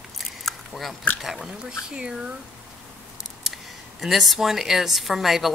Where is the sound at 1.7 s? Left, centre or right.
Centre.